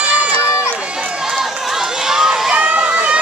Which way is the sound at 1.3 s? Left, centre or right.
Centre.